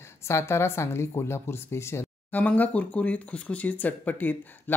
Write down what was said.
Satara, Sangli, Kolhapur special खमंग, कुरकुरीत, खुसखुशीत, चटपटीत.